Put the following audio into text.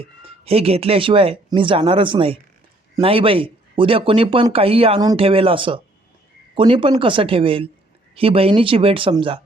हे घेतल्याशिवाय मी जाणारच नाही. नाही बाई, उद्या कुणी पण काहीही आणून ठेवेल असं. कुणी पण कसं ठेवेल? ही बहिणीची भेट समजा.